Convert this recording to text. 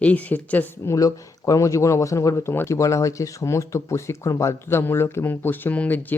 এই স্বেচ্ছামূলক কর্মজীবন অবসান ঘটবে। তোমার কি বলা হয়েছে, সমস্ত প্রশিক্ষণ বাধ্যতামূলক এবং পশ্চিমবঙ্গের যে